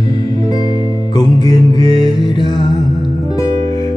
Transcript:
Công viên ghế đá.